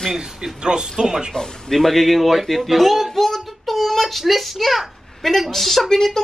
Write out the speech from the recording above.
Means it draws too much power. Di magiging worth it yun. Bobo, too much less nga. Pinagsasabi nito.